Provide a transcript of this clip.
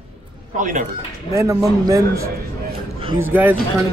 Probably never. Men among men. These guys are trying to.